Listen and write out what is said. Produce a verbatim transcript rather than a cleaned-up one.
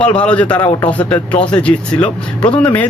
ভালো যে তারা ও টসে টসে জিতছিল। প্রথম। মেহেদী।